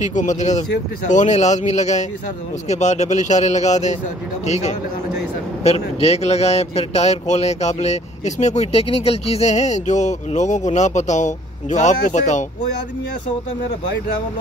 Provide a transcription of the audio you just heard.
को मतलब कोने लाजमी लगाएं, उसके बाद डबल इशारे लगा दें, ठीक है, फिर जैक लगाएं, फिर टायर खोलें काबले। इसमें कोई टेक्निकल चीज़ें हैं जो लोगों को ना पता हो, जो आपको पता हो? कोई आदमी ऐसा होता है, मेरा भाई ड्राइवर।